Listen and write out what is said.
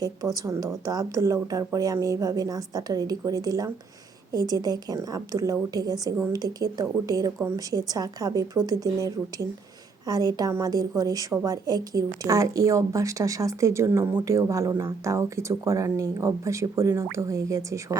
Cake পছন্দ। তো আবদুল্লাহ ওঠার পরে আমি এইভাবে নাস্তাটা রেডি করে দিলাম। এই যে দেখেন আবদুল্লাহ উঠে গেছে ঘুম থেকে। তো উঠে এরকম সে চা খাবে, প্রতিদিনের রুটিন। আর এটা আমাদের ঘরে সবার একই রুটিন। আর এই অভ্যাসটা স্বাস্থ্যের জন্য মোটেও ভালো না, তাও কিছু করার নেই, অভ্যাসে পরিণত হয়ে গেছে সব।